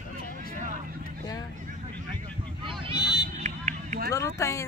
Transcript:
Yeah. Little things.